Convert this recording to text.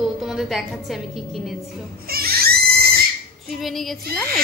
তো তোমাদের দেখাচ্ছি আমি কি কিনেছি। ত্রিবেণী গেছিলাম।